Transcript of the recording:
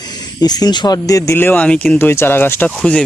Screenshot দিয়ে দিলেও আমি কিন্তু ওই চারা গাছটা খুঁজে।